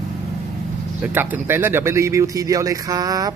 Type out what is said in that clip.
เดี๋ยวกลับถึงเต็นท์แล้วเดี๋ยวไปรีวิวทีเดียวเลยครับ